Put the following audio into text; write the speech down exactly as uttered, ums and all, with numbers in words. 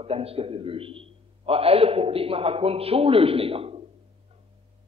Hvordan skal det løses? Og alle problemer har kun to løsninger.